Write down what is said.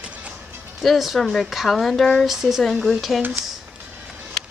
This is from the calendar, season greetings.